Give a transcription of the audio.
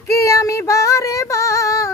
কি আমি বারে।